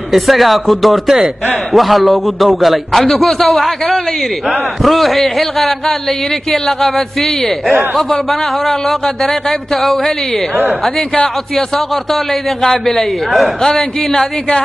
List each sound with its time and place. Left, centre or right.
0.1 s a man's voice: centre
4.8 s a man's voice: centre
12.6 s speech: centre